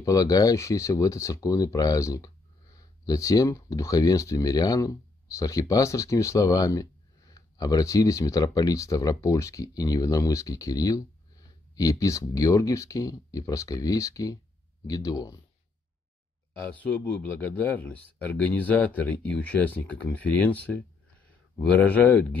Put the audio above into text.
Полагающиеся в этот церковный праздник. Затем к духовенству и мирянам с архипастырскими словами обратились митрополит Ставропольский и Невинномысский Кирилл и епископ Георгиевский и Прасковейский Гедеон. Особую благодарность организаторы и участники конференции выражают.